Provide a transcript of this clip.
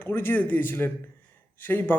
পরিচিতি দিয়েছিলেন। সেই।